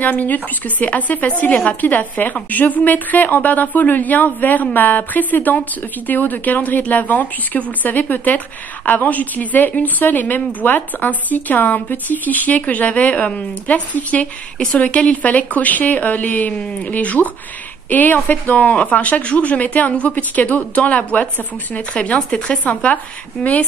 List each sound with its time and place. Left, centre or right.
0.0 s speech: left
23.4 s a woman's voice: centre